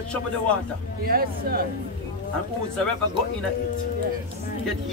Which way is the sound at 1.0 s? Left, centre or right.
Right.